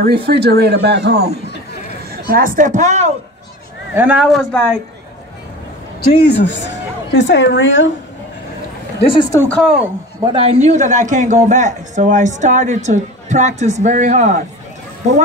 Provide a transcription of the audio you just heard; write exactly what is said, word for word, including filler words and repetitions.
Refrigerator back home. And I step out and I was like, Jesus, this ain't real. This is too cold. But I knew that I can't go back. So I started to practice very hard. But